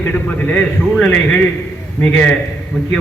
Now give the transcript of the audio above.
கெடுப்பதிலே சூழ்நிலைகள் மிக முக்கிய.